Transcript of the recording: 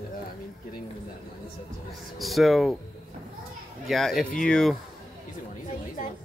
Yeah, I mean, getting them in that mindset to just So, yeah, if you Easy one, easy one, easy one.